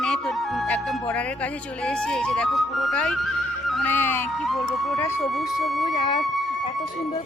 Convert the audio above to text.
তো একদম বর্ডারের কাছে চলে এসেছি। এই যে দেখো পুরোটাই মানে কি বলবো, পুরোটা সবুজ সবুজ আর এত সুন্দর।